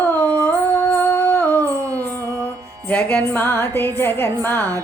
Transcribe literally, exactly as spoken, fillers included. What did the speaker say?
ಜಗನ್ಮಾತೆ ಜಗನ್ಮಾತೆ.